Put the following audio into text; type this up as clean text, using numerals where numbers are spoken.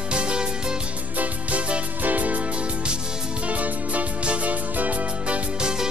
(no speech)